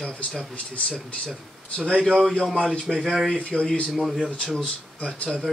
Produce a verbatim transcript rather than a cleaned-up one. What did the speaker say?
I've established is seventy-seven. So there you go, your mileage may vary if you're using one of the other tools, but uh, very